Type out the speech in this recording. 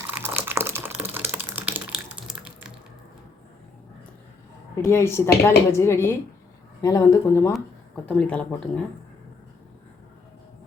Ready ஆயிடுச்சு தக்காளி bajji ready. மேலே வந்து கொஞ்சமாக கொத்தமல்லி தழை போட்டுங்க.